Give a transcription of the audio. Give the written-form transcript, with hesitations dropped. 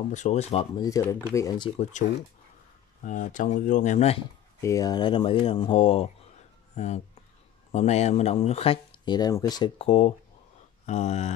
Một số cái sản phẩm giới thiệu đến quý vị anh chị cô chú trong video ngày hôm nay. Thì đây là mấy cái đồng hồ hôm nay em đóng cho khách. Thì đây là một cái Seiko.